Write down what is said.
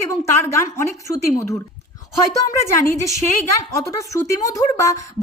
এবং তার গান অনেক শ্রুতিমধুর। হয়তো আমরা জানি যে সেই গান অতটা শ্রুতিমধুর বা।